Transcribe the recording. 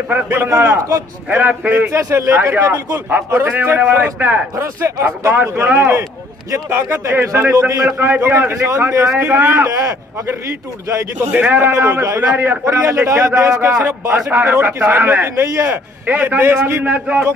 बिल्कुल उसको नीचे से लेकर के बिल्कुल फर्श से अर्श तक पहुंचा देंगे। ये ताकत है किसानों की, क्योंकि किसान देश की रीढ़ है। अगर रीढ़ टूट जाएगी तो देश खत्म हो जाएगा। और ये लड़ाई देश के सिर्फ 62 करोड़ किसानों की नहीं है, ये देश की जो।